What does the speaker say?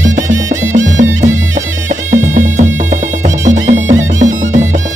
(no speech)